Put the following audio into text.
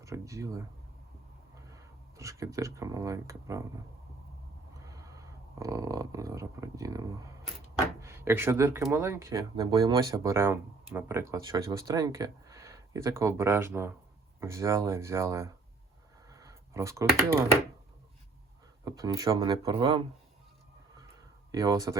Проділи. Трошки дирка маленька, правда. Але ладно, зараз продінемо. Якщо дирки маленькі, не боїмося, беремо, наприклад, щось гостреньке і так обережно взяли, взяли, розкрутили. Тобто нічого ми не порвемо. І ось.